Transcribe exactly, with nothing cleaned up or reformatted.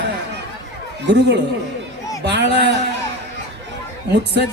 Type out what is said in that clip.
ಗುರುಗಳು ಬಹಳ ಮುತ್ಸದ್ದಿ.